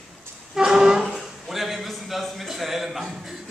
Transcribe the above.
Oder wir müssen das mit Zählen machen.